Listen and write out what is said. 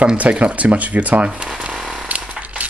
I haven't taken up too much of your time.